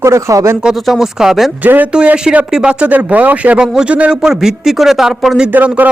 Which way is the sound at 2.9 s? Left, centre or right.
Right.